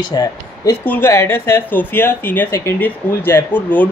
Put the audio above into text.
है। इस स्कूल का एड्रेस है Sophia senior secondary school, Jaipur road.